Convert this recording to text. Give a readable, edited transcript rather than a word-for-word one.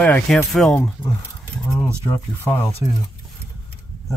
I can't film. I almost dropped your file too.